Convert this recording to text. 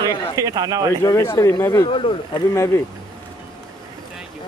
ये थाना वाले। जोगेश्वरी मैं भी, अभी मैं भी।